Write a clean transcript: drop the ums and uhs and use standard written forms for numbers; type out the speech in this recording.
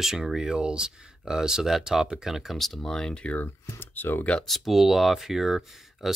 Fishing reels. So that topic kind of comes to mind here. So we got spool off here.